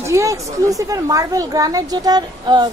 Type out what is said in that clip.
Jio এক্সক্লুসিভের marble granite যেটার।